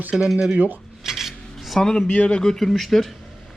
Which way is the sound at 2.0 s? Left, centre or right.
Left.